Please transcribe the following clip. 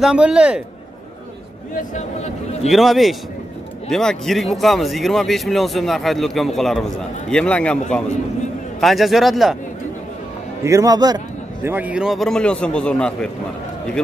Bo'ldi? 25. Demak, yirik buqamiz 25 million so'm narx aytilayotgan buqalarimizdan. Yemlangan buqamiz bu. Qancha so'radilar? 21. Demak, 21 million so'm bozor narx beribdi mana.